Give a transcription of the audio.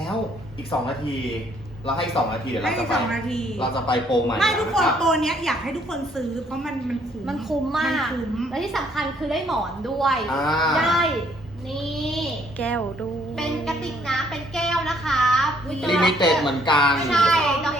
วอีก 2 นาที เราให้อีก2นาทีเดี๋ยวเราจะไป ให้2 นาที เราจะไปโปรใหม่ ไม่ทุกคน นะครับ โปรเนี้ยอยากให้ทุกคนซื้อเพราะมันคุ้ม มันคุ้มมาก มันคุ้ม และที่สำคัญคือได้หมอนด้วย อ่า ได้นี่ แก้วดู เป็นกระติกน้ำเป็นแก้วนะคะ limited เหมือนกัน ใช่.